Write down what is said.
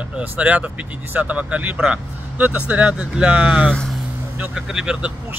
Снарядов 50-го калибра. Но это снаряды для мелкокалиберных пушек.